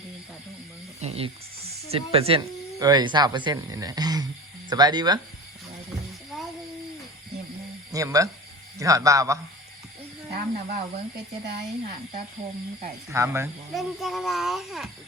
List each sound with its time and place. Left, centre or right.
1.0 s speech: centre
7.9 s speech: centre
10.3 s speech: centre
12.8 s speech: centre